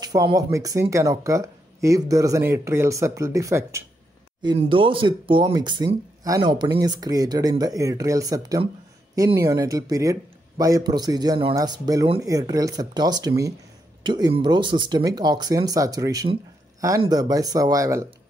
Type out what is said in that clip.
Form of mixing can occur if there is an atrial septal defect. In those with poor mixing, an opening is created in the atrial septum in neonatal period by a procedure known as balloon atrial septostomy to improve systemic oxygen saturation and thereby survival.